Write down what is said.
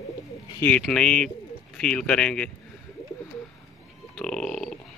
Heat नहीं feel करेंगे। तो।